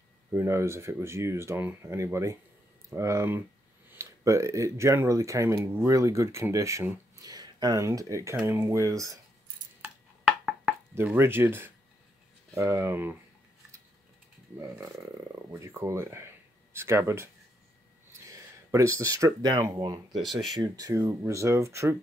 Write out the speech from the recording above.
Who knows if it was used on anybody. But it generally came in really good condition, and it came with the rigid, what do you call it, scabbard. But it's the stripped down one that's issued to reserve troops.